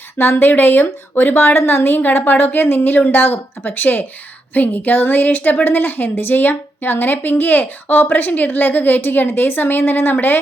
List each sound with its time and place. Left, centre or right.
0.2 s a woman's voice: left